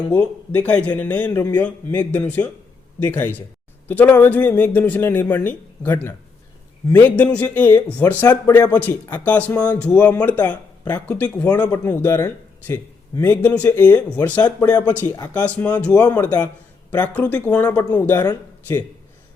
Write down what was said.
રંગો દેખાય છે અને નયનરમ્ય મેઘધનુષ્ય દેખાય છે. તો ચલો હવે જોઈએ મેઘધનુષ્યના નિર્માણની ઘટના. મેઘધનુષ્ય એ વરસાદ પડ્યા પછી આકાશમાં જોવા મળતા પ્રાકૃતિક વર્ણપટનું ઉદાહરણ છે. મેઘધનુષ્ય એ વરસાદ પડ્યા પછી આકાશમાં જોવા મળતા પ્રાકૃતિક વર્ણપટનું ઉદાહરણ છે.